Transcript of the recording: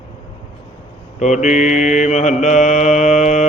Todi Mohalla.